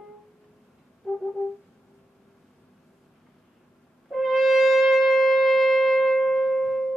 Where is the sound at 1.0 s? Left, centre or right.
Centre.